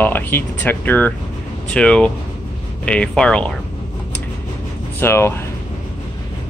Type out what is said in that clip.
A heat detector to a fire alarm. So.